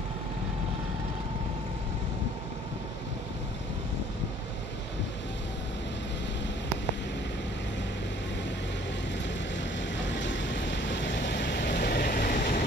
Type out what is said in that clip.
(no speech)